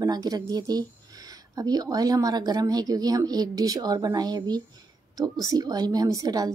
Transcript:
बना के रख दिए थे। अब ये ऑयल हमारा गर्म है क्योंकि हम एक डिश और बनाए अभी, तो उसी ऑयल में हम इसे डाल।